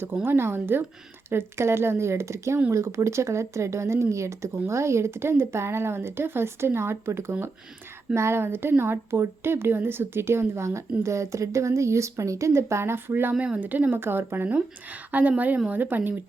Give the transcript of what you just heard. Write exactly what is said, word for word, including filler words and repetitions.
எடுத்துக்கோங்க. நான் வந்து ரெட் கலரில் வந்து எடுத்திருக்கேன். உங்களுக்கு பிடிச்ச கலர் த்ரெட் வந்து நீங்கள் எடுத்துக்கோங்க. எடுத்துகிட்டு அந்த பேனலை வந்துட்டு ஃபஸ்ட்டு not போட்டுக்கோங்க. மேலே வந்துட்டு நாட் போட்டு இப்படி வந்து சுற்றிட்டே வந்து வாங்க. இந்த த்ரெட்டு வந்து யூஸ் பண்ணிவிட்டு இந்த பேனை ஃபுல்லாமே வந்துட்டு நம்ம கவர் பண்ணணும். அந்த மாதிரி நம்ம வந்து பண்ணி விட்டு.